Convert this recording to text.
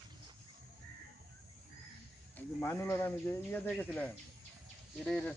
এই যে মানুলার আমি যে ইয়ে দেখেছিলাম, এটা।